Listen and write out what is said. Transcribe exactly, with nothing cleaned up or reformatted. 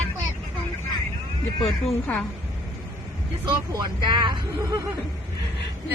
เปิดพุงค่ะ อย่าเปิดพุงค่ะ ที่โซ่ผวนจ้า